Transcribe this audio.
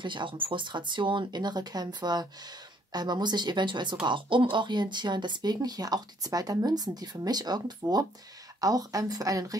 Auch um Frustration, innere Kämpfe. Man muss sich eventuell sogar auch umorientieren. Deswegen hier auch die zwei der Münzen, die für mich irgendwo auch für einen